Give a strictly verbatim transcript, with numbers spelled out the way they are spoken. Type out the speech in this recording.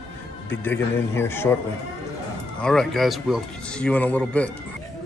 Be digging in here shortly. All right, guys, we'll see you in a little bit.